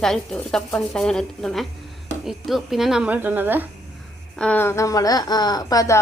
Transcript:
ഇട്ടു, ഒരു കപ്പ് പഞ്ചസാരയാണ് ഇടണേ, ഇട്ടു. പിന്നെ നമ്മൾ ഇടുന്നത് നമ്മൾ.